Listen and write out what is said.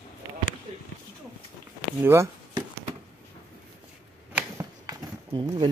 Di ba?